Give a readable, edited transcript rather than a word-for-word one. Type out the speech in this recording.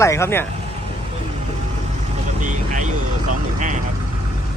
ไหร่ครับเนี่ย ต้น ปกติขายอยู่25,000ครับ